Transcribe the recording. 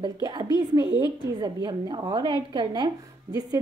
बल्कि अभी इसमें एक चीज़ अभी हमने और ऐड करना है जिससे।